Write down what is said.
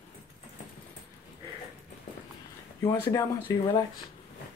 You want to sit down, Mom, so you can relax?